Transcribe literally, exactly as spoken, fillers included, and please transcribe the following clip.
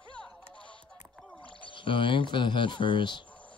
So I aim for the head first.